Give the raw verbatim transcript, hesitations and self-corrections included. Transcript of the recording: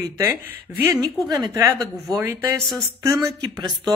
Вие никога не трябва да говорите с тънък и престорен.